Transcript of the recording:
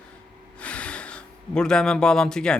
Burada hemen bağlantı geldi.